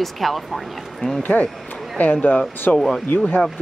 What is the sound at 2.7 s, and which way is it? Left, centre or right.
Speech, left.